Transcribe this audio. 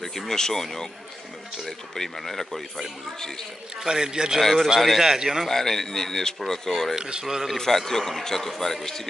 Perché il mio sogno, come ti ho detto prima, non era quello di fare il musicista. Fare il viaggiatore solitario, no? Fare l'esploratore. E difatti io ho cominciato a fare questi